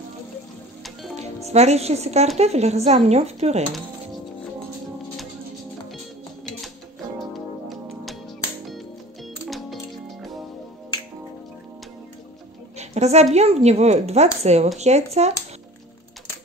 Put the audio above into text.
Сварившийся картофель разомнем в пюре. Разобьем в него 2 целых яйца.